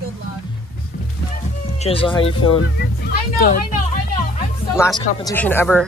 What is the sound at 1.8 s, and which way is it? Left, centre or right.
Speech, centre.